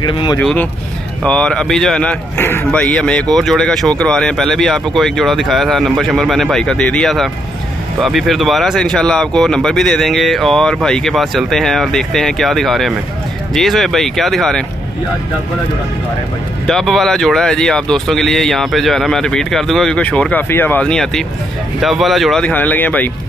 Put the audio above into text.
में मौजूद हूँ और अभी जो है ना भाई हमें एक और जोड़े का शो करवा रहे हैं। पहले भी आपको एक जोड़ा दिखाया था, नंबर शंबर मैंने भाई का दे दिया था, तो अभी फिर दोबारा से इंशाल्लाह आपको नंबर भी दे देंगे और भाई के पास चलते हैं और देखते हैं क्या दिखा रहे हैं हमें। जी सोहेब भाई क्या दिखा रहे हैं? आज डब वाला जोड़ा दिखा रहे हैं भाई। डब वाला जोड़ा है जी आप दोस्तों के लिए। यहाँ पे जो है ना मैं रिपीट कर दूंगा क्योंकि शोर काफ़ी है, आवाज़ नहीं आती। डब वाला जोड़ा दिखाने लगे हैं भाई।